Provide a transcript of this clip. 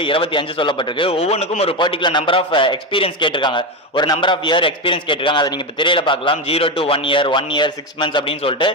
25 சொல்லப்பட்டிருக்கு. ஒவ்வொன்றுக்கும் ஒரு particular number of experience கேட்டிருக்காங்க. ஒரு number half year experience கேட்டிருக்காங்க. அதை நீங்க இப்போ திரையில பார்க்கலாம். 0 to 1 year, 1 year, 6 months அப்படின்னு சொல்லிட்டு.